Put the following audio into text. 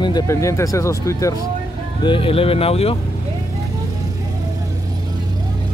Independientes esos tweeters de Eleven Audio.